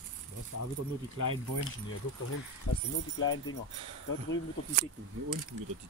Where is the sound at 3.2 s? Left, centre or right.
Left.